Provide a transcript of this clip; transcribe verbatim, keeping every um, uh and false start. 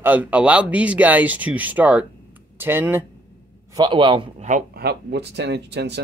Uh, allowed these guys to start ten, well, how, how, what's ten inch, ten centimeters?